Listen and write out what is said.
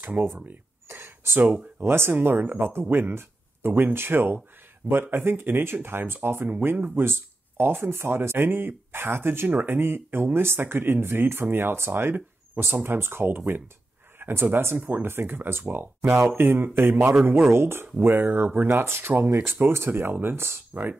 Come over me. So lesson learned about the wind chill, but I think in ancient times, often wind was often thought as any pathogen or any illness that could invade from the outside was sometimes called wind. And so that's important to think of as well. Now, in a modern world where we're not strongly exposed to the elements, right?